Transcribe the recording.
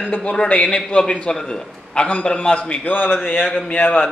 ரெண்டு பொருளோட இணைப்பு அப்படின்னு சொல்கிறது. அகம் பிரம்மாஸ்மிக்கோ அல்லது ஏகம் ஏவ.